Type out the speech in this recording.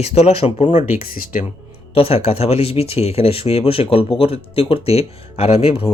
নিচতলা সম্পূর্ণ day system তথা কাঁথা বালিশ বিছিয়ে এখানে শুয়ে বসে গল্প করতে করতে আরামে ভ্রমণ।